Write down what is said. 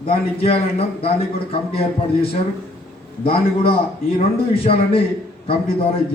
దాన్ని ఇచ్చేయాలన్నాం. దాన్ని కూడా కమిటీ ఏర్పాటు చేశారు. దాన్ని కూడా ఈ రెండు విషయాలని కమిటీ ద్వారా.